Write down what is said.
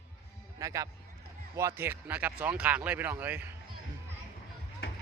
นะครับ วอเทคนะครับสองข้างเลยพี่น้องเอ้ย